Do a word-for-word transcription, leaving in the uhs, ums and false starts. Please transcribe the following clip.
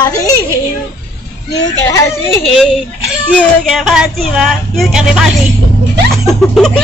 You can see, you can party, you can be party.